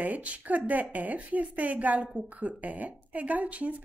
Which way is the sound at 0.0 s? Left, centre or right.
Right.